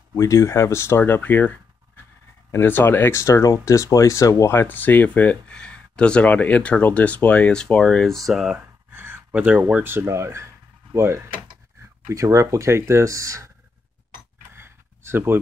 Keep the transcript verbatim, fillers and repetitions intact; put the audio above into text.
We do have a startup here, and it's on external display, so we'll have to see if it does it on an internal display as far as uh, whether it works or not. But we can replicate this simply.